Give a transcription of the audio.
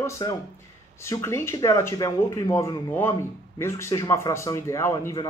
Ação. Se o cliente dela tiver um outro imóvel no nome, mesmo que seja uma fração ideal a nível